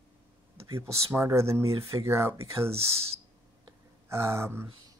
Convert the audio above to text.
The people smarter than me to figure out, because